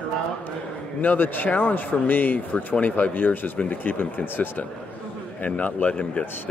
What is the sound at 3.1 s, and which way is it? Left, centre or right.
Speech, left.